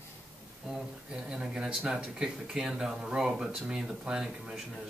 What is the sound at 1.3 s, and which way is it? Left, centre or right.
Speech, centre.